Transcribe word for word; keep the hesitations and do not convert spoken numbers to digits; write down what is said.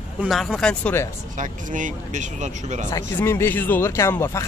Bu narxini qancha so'rayapsiz? Sakkiz ming besh yuzdan tushib beramiz. Sakkiz ming besh yuz dollar kam bor. Faqat.